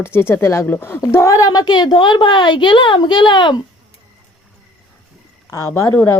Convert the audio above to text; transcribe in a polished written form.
চেঁচাতে লাগলো, ধর আমাকে, ধর ভাই, গেলাম গেলাম। আবার ওরা।